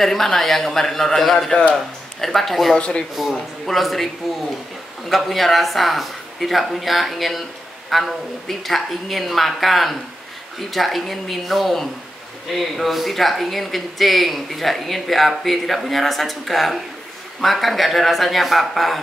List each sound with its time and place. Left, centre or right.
0.0 s a man's voice: centre
2.8 s speech: left
3.3 s speech: centre
5.1 s speech: centre